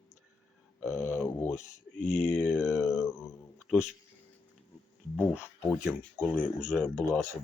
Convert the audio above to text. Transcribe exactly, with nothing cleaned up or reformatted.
Е, ось. І е, хтось був потім, коли вже була.